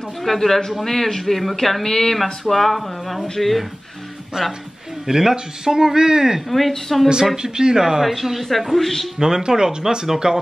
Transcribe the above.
En tout cas de la journée, je vais me calmer, m'asseoir, m'allonger. Voilà. Elena, tu sens mauvais. Oui, tu sens mauvais. Elle sent le pipi là. Il faut aller changer sa couche. Mais en même temps, l'heure du bain, c'est dans 40